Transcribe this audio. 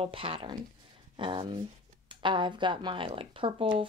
Pattern. I've got my like purple